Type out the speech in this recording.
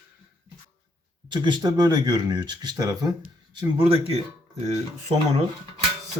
Çıkışta böyle görünüyor çıkış tarafı. Şimdi buradaki somunu.